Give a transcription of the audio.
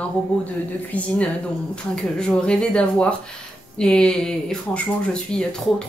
Un robot de cuisine que je rêvais d'avoir. Et franchement, je suis trop.